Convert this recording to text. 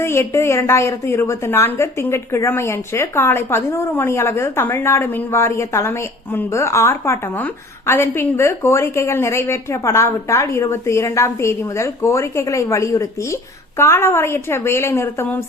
8/2024 திங்கட்கிழமையன்று காலை 11 மணியளவில் தமிழ்நாடு மின்வாரிய தலைமை முன்பு ஆர்ப்பாட்டமும், அதன் பின்பு கோரிக்கைகள் நிறைவேற்றப்படாவிட்டால் 22ஆம் தேதி முதல் கோரிக்கைகளை வலியுறுத்தி காலவரையற்ற வேலை நிறுத்தமும்.